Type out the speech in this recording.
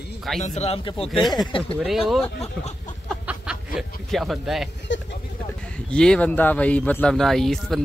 अनंतराम के पोते। अरे वो क्या बंदा है ये बंदा भाई, मतलब ना इस बंदे।